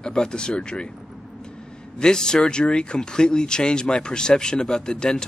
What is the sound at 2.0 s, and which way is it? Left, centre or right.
Speech, centre.